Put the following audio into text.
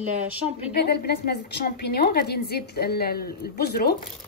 الشامبينيون. بعد البنات ما زدت شامبينيون غادي نزيد البزروك.